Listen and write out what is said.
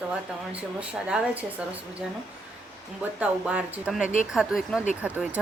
વાતાવરણ છે, વરસાદ આવે છે સરસ મજાનો. હું બતાવું બહાર જે તમને દેખાતું હોય કે ન દેખાતું હોય.